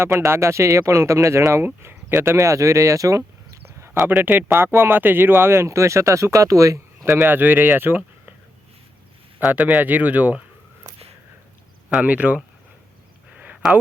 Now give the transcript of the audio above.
પણ ડાઘા છે એ પણ હું તમને જણાવું કે તમે આ જોઈ રહ્યા છો. આપણે ઠેઠ પાકવા માથે જીરું આવે ને તોય છતાં સુકાતું હોય. તમે આ જોઈ રહ્યા છો. આ તમે આ જીરું જુઓ. હા મિત્રો, આવું.